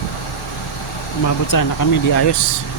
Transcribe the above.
Umabot sana kami, di ayos.